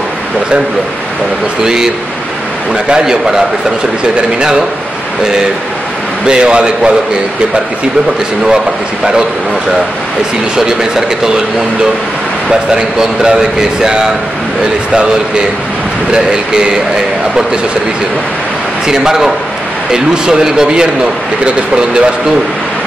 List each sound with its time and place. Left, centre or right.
1.6 s speech: centre
6.2 s a man's voice: centre
10.5 s speech: centre
12.4 s speech: centre
16.1 s speech: centre
18.9 s speech: centre